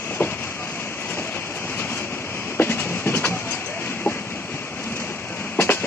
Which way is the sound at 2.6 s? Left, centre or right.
Left.